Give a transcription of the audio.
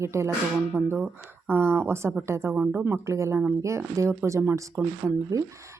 ಗಿಟ್ಟೆ ಎಲ್ಲ ತೊಗೊಂಡು ಬಂದು, ಹೊಸ ಬಟ್ಟೆ ತೊಗೊಂಡು ಮಕ್ಕಳಿಗೆಲ್ಲ ನಮಗೆ ದೇವ್ರ ಪೂಜೆ ಮಾಡಿಸ್ಕೊಂಡು ಬಂದ್ವಿ.